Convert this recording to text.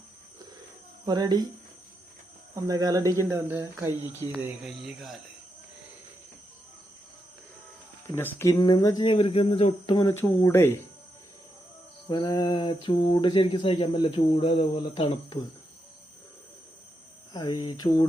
ഒരടി ഒന്നേകാലടിക്കുണ്ട് അവന്റെ കൈക്ക്, ഇതേ കൈ കാല്. പിന്നെ സ്കിന്നെന്ന് വെച്ച് കഴിഞ്ഞാൽ ഇവർക്ക് എന്ന് വെച്ചാൽ ഒട്ടും പിന്നെ ചൂടേ, പിന്നെ ചൂട് ശരിക്കും സഹിക്കാൻ പറ്റില്ല. ചൂട് അതേപോലെ തണുപ്പ്, ഈ ചൂട്.